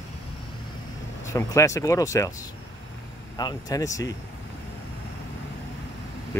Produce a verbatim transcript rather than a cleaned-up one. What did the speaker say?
It's from Classic Auto Sales out in Tennessee.